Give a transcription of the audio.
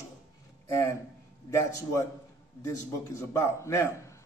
And that's what this book is about. Now,